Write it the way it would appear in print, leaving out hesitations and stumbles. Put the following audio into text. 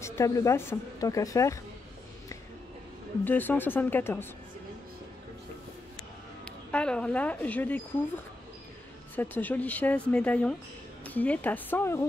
Petite table basse, tant qu'à faire. 274. Alors là, je découvre cette jolie chaise médaillon qui est à 100 €.